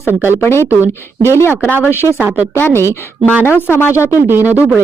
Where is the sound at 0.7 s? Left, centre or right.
Right.